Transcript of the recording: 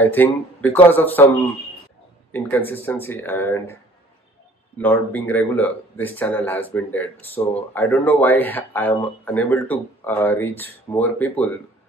I think because of some inconsistency and not being regular, this channel has been dead. So I don't know why I am unable to reach more people.